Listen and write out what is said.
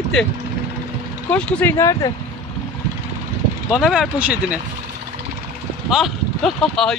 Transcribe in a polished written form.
Gitti. Koş Kuzey, nerede? Bana ver poşetini. Ah.